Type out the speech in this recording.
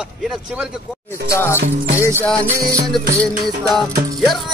ఈయన చివరికి దేశాన్ని నేను ప్రేమిస్తా. ఎర్ర.